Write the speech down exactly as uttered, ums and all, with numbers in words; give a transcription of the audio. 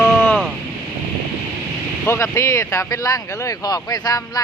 ปกติถ้าเป็นลังก็เลยขอกไปซ้ำลัง.